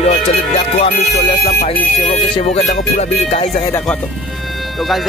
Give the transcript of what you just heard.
চলে দেখো আমি চলে আসলাম ফাইনালি সেবকে। দেখো পুরো ভিড় গাইস, দেখো তো। গাইস।